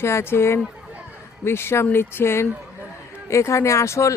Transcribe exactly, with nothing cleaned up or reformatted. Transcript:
আছেন, বিশ্রাম নিচ্ছেন। এখানে আসল।